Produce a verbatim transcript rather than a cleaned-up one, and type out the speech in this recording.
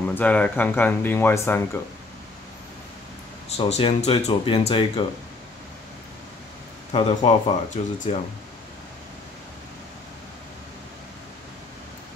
我们再来看看另外三个。首先最左边这一个，它的画法就是这样。